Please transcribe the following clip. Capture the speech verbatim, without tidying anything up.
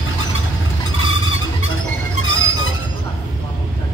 (no speech)